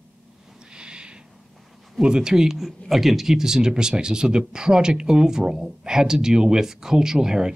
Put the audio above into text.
Well, the three, again, to keep this into perspective, so the project overall had to deal with cultural heritage.